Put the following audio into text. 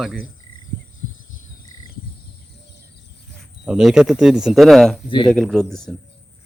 লাগে। আপনি এই ক্ষেত্রে তো দিচ্ছেন, তাই না? মিরাকেল গ্রোথ দিচ্ছেন।